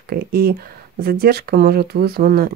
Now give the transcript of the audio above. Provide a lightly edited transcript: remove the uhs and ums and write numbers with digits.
И задержка может вызвана